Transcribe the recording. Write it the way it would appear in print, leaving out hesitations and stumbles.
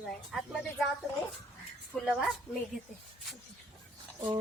आतमध्ये जा तुम्ही, फुलं वा, मी घेते.